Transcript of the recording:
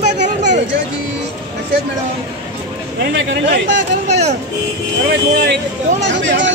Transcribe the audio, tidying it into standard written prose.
करण भाई, करण भाई, करण भाई, करण भाई थोड़ा एक। थोड़ा।